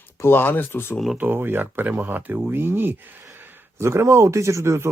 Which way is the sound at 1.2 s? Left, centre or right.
Right.